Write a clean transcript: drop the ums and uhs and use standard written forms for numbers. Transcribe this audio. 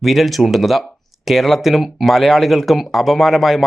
വിരൽ ചൂണ്ടുന്നത്. കേരളത്തിനും മലയാളികൾക്കും അപമാനമായി.